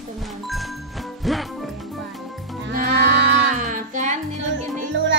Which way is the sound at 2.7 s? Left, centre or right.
Right.